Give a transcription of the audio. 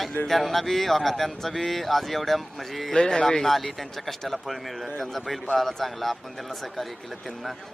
त्यांना बी हो का, त्यांचं बी आज एवढ्या म्हणजे लांबनं आली, त्यांच्या कष्टाला फळ मिळलं, त्यांचा बैल पळाला चांगला, आपण त्यांना सहकार्य केलं, त्यांना.